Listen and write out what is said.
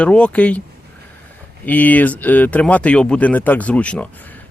Широкий, і тримати його буде не так зручно.